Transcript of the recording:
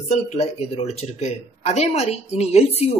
ரிசல்ட்ல எதிரொலிச்சிருக்கு. அதே மாதிரி இனி LCU.